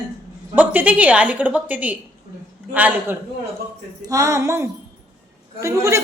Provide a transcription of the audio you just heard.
बघते ते की अलीकडं बघते ती अलीकडं. डोळं बघते ते. हा, मग तुम्ही कुठे?